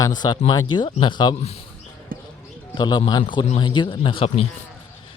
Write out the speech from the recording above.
านสัตว์มาเยอะนะครับ ทรมานคนมาเยอะนะครับนี่